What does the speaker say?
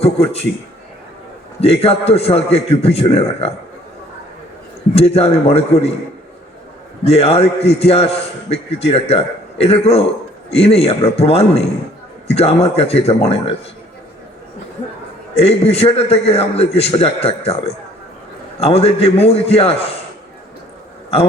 করছি যে ৭১ সালকে একটু পিছনে রাখা, যেটা আমি মনে করি যে আর একটি ইতিহাস বিকৃতির একটা, এটার কোনো নেই, আপনার প্রমাণ নেই, কিন্তু আমার কাছে এটা মনে হয়েছে। এই বিষয়টা থেকে আমাদেরকে সজাগ থাকতে হবে। আমাদের যে মূল ইতিহাস।